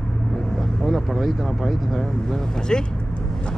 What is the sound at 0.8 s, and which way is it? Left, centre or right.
Speech, centre.